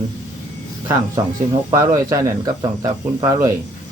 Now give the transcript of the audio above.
ทางช่อง 16 พารวย Channel กับช่องตาคุณพารวย